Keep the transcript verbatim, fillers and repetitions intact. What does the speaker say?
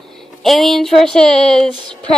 Aliens versus.